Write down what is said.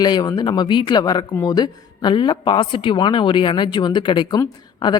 இலையை வந்து நம்ம வீட்டில் வறக்கும் போது நல்ல பாசிட்டிவான ஒரு எனர்ஜி வந்து கிடைக்கும். அதை.